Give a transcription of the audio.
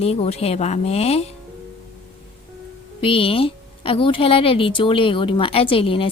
လေးကိုထည့်ပါမယ်။ပြီးရင်အခုထည့်လိုက်တဲ့ဒီကြိုးလေးကိုဒီမှာအပ်ချိတ်လေးနဲ့